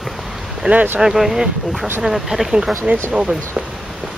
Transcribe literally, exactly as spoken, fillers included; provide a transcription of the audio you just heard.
Hello, it's Aaron Boy here. I'm crossing over Pelican Crossing in Saint Albans.